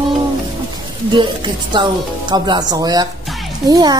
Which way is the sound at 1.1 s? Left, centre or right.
Centre.